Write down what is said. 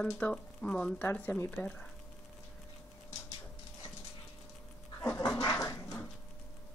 Tanto montarse a mi perra.